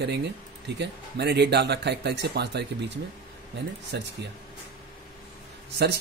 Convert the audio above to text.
करेंगे, ठीक है। मैंने डेट डाल रखा है 1 तारीख से 5 तारीख के बीच में, मैंने सर्च किया। सर्च।